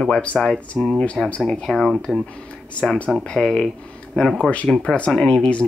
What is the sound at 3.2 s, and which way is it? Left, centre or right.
Speech, centre.